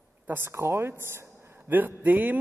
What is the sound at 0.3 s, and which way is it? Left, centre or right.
A man's voice, right.